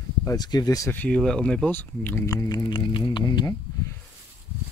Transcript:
Let's give this a few little nibbles.